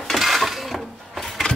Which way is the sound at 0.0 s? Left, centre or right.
Centre.